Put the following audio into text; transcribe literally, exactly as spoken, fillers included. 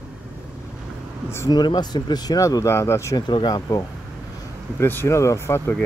Sono rimasto impressionato da, dal centrocampo, impressionato dal fatto che